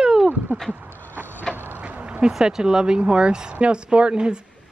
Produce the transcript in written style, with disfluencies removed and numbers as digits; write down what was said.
He's such a loving horse. You know, sporting his